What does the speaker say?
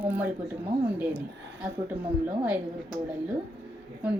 ఉమ్మడి కుటుంబం ఉండేది. ఆ కుటుంబంలో ఐదుగురు కోడళ్ళు.